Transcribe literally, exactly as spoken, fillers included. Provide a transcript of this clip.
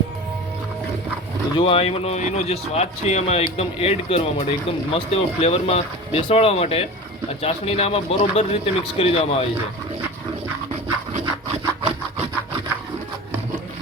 તો જો આ એનો એનો જે સ્વાદ છે એમાં એકદમ એડ કરવા માટે, એકદમ મસ્ત એવો ફ્લેવરમાં બેસાડવા માટે આ ચાસણીને આમાં બરોબર રીતે મિક્સ કરી દેવામાં આવી છે.